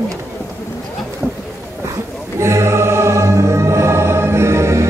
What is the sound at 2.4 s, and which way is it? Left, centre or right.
Music, right.